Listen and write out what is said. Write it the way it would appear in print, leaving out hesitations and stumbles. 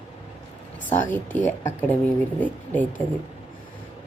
சாகித்ய அகாடமி விருது கிடைத்தது.